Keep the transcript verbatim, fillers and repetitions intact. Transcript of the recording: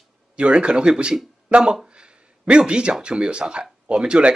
有人可能会不信，那么没有比较就没有伤害，我们就来。